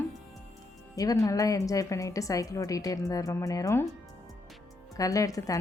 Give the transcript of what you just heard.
இவர் நல்லா என்ஜாய் பண்ணிவிட்டு சைக்கிள் ஓட்டிகிட்டே இருந்தார் ரொம்ப நேரம். கல்லை எடுத்து.